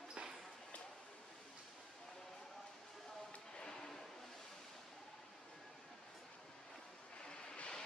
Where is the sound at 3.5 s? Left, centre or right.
Centre.